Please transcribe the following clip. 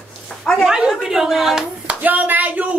Okay, why you videoing us? Yo, man, you.